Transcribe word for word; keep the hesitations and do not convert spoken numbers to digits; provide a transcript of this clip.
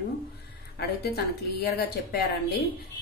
అడిగితే తను క్లియర్గా చెప్పారండి.